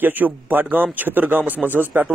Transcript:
کیٛاہ چھُ بڈگام چھتر گامس منٛز حظ پیٹرول۔